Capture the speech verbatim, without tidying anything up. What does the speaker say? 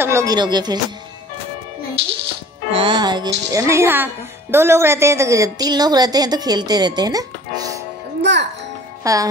सब लोग गिरोगे फिर। नहीं। हाँ नहीं, हाँ दो लोग रहते हैं तो गिर, तीन लोग रहते हैं तो खेलते रहते हैं ना। हाँ।